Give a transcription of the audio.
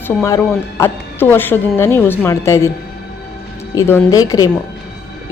ಸುಮಾರು ಒಂದು 10 ವರ್ಷದಿಂದನೇ ಯೂಸ್ ಮಾಡ್ತಾಯಿದ್ದೀನಿ ಇದೊಂದೇ ಕ್ರೀಮು.